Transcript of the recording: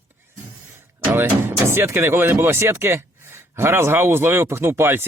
Але без сітки ніколи не було сітки. Гаразд гаву зловив, пихнув пальці.